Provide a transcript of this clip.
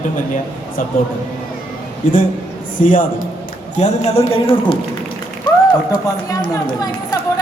ഏറ്റവും വലിയ സപ്പോർട്ട്. ഇത് സിയാദ്. സിയാദിന് നല്ലൊരു കൈ കൊടുക്കൂ. ഒറ്റപ്പാലത്തിൽ നിന്നാണ് വരുന്നത്.